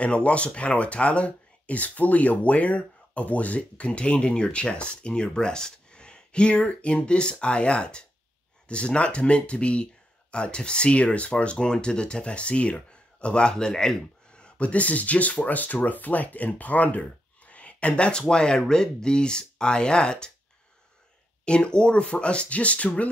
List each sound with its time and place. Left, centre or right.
0.0 s speech: left
21.5 s speech: centre